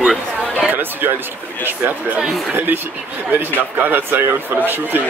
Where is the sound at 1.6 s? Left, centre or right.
Right.